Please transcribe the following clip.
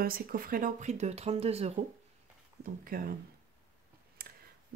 Ces coffrets-là au prix de 32 €. Donc,